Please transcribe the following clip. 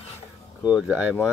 Cool.